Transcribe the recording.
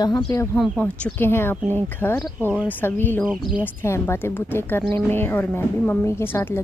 यहाँ पे अब हम पहुँच चुके हैं अपने घर और सभी लोग व्यस्त हैं बातें बूतें करने में और मैं भी मम्मी के साथ।